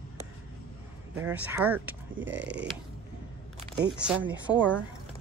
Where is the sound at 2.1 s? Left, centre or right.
Right.